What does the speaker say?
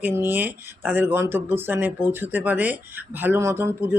নিয়ে তাদের গন্তব্যস্থানে পৌঁছতে পারে, ভালো মতন পুজো।